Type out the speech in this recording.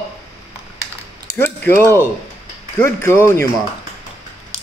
Good girl. Good girl, Nyuma.